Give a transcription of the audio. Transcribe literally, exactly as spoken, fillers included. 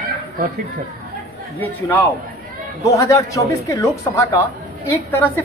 हाँ, ठीक है। ये चुनाव दो हज़ार चौबीस के लोकसभा का एक तरह से।